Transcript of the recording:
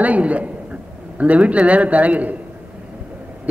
இல்லை, அந்த வீட்டில் வேற தலை கிடையாது.